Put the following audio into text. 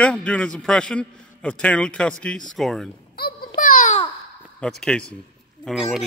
Doing his impression of Tanner Lukowski scoring. That's Kason. I don't know what